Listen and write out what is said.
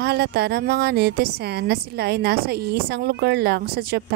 Halata ng mga netizen na sila ay nasa iisang lugar lang sa Japan.